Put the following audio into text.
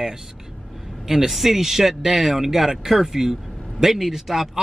And the city shut down and got a curfew, they need to stop.